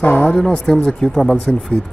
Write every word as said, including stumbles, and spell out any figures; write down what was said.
Área nós temos aqui o trabalho sendo feito.